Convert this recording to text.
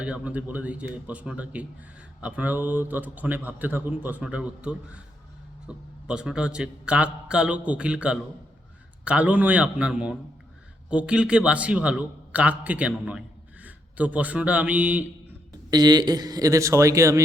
আগে আপনাদের বলে দিই যে প্রশ্নটা কি, আপনারাও ততক্ষণে ভাবতে থাকুন প্রশ্নটার উত্তর। তো প্রশ্নটা হচ্ছে, কাক কালো কোকিল কালো, কালো নয় আপনার মন, কোকিলকে বাসি ভালো কাককে কেন নয়। তো প্রশ্নটা আমি এই যে এদের সবাইকে আমি।